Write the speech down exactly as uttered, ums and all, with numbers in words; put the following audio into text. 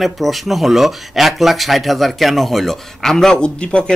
প্রশ্ন হলো এক লাখ ষাট হাজার কেন হইলো? আমরা উদ্দীপকের।